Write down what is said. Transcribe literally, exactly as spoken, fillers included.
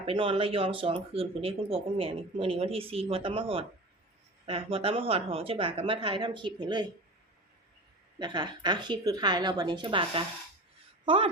ไปนอนระยองสองคืนคุณนี่คุณพ่อคุณแม่นี่มื้อนี้วันที่สี่หัวตะมาหอด อ่ะหัวตะมาหอดหองฉบากับมาถ่ายทำคลิปให้เลย นะคะอ่ะคลิปสุดท้ายแล้วบัดนี้ฉบากะ ฮอด